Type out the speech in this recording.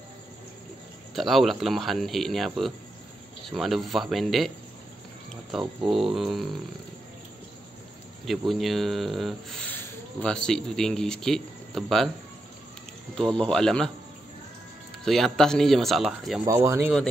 Tak tahulah kelemahan head ni apa. Sama ada valve pendek ataupun dia punya valve seat tu tinggi sikit, tebal. Itu Allahu alam lah. So yang atas ni je masalah. Yang bawah ni korang.